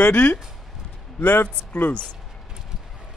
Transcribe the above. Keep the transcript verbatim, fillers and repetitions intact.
Ready? Left close.